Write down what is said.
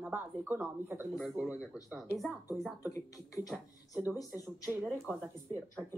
Base economica che come il Bologna quest'anno. Esatto, che cioè, se dovesse succedere, cosa che spero, cioè che